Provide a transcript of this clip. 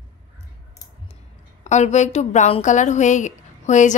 অল্প একটু brown colour হয়ে।